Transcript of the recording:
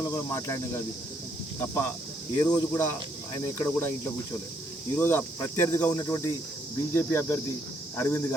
కూడా మాట్లాడిన కాదు తప్ప ఏ రోజు కూడా ఆయన ఎక్కడ కూడా ఇంట్లో కూర్చోలేదు. ఈరోజు ఆ ప్రత్యర్థిగా ఉన్నటువంటి బీజేపీ అభ్యర్థి అరవింద్ గారు.